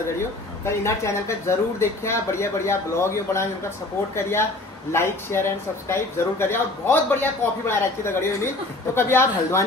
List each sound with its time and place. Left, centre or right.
0.7 s speech: left